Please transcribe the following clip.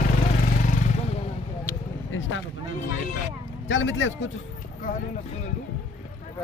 चल मिथिलेश, कुछ कहलू ना सुनलू।